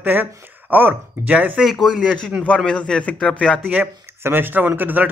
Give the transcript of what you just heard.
हैं। और जैसे ही कोई latest information CSC की तरफ से आती है सेमेस्टर 1 के रिजल्ट।